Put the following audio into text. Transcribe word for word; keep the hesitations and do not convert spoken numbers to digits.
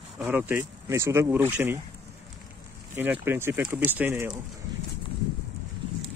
Hroty nejsou tak ubroušený. Jinak princip jakoby stejný, jo.